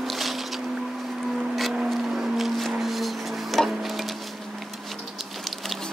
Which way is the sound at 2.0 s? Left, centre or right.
Centre.